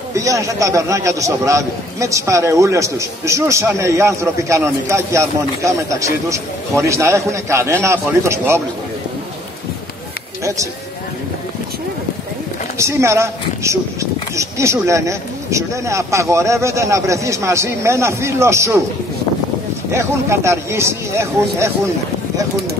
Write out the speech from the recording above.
Πηγαίναν στα ταβερνάκια τους το βράδυ, με τις παρεούλες τους. Ζούσανε οι άνθρωποι κανονικά και αρμονικά μεταξύ τους, χωρίς να έχουν κανένα απολύτως πρόβλημα. Έτσι. Σήμερα, τι σου λένε; Σου λένε απαγορεύεται να βρεθείς μαζί με ένα φίλο σου. Έχουν καταργήσει, έχουν